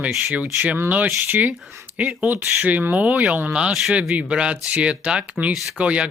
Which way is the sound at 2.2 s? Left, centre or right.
Right.